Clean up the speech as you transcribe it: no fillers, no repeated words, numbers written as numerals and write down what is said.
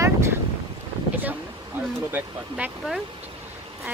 এটা আর হলো back part. Back part.